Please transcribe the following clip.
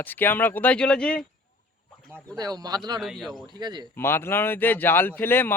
আজকে আমরা কোথায় চলেছি? মাতলা নদী যাবো, ঠিক আছে? মাতলা নদীতে জাল ফেলে।